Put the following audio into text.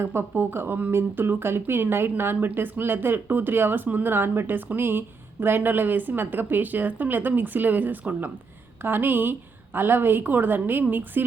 పప్పు మెంతులు కలిపి నైట్ నానబెట్టేసుకుని, లేకపోతే 2-3 అవర్స్ ముందు నానబెట్టేసుకుని గ్రైండర్లో వేసి మెత్తగా పేస్ట్ చేస్తాం, లేదా మిక్సీలో వేసేసుకుంటాం. కానీ అలా వేయకూడదండి. మిక్సీలో.